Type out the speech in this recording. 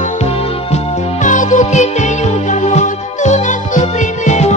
Algo que tem o valor do nosso primeiro.